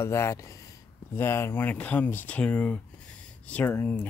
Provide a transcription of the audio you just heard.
That when it comes to certain